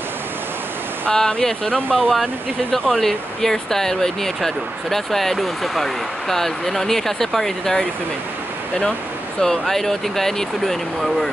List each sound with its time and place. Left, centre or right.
1.1 s speech: centre
9.4 s speech: centre